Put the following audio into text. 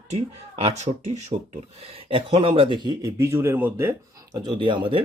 68, 70। এখন আমরা দেখি এই বিজোড়ের মধ্যে যদি আমাদের